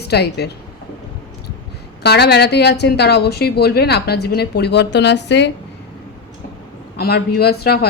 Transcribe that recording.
টাইপের। কারা বেড়াতে যাচ্ছেন তারা অবশ্যই বলবেন, আপনার জীবনে পরিবর্তন আসছে। আমার ভিউয়ার্সরা।